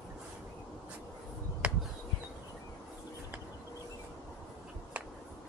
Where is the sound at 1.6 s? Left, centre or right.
Centre.